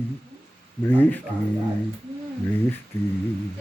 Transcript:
বৃষ্টি বৃষ্টি।